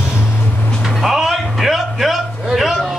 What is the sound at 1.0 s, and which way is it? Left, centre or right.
Music, centre.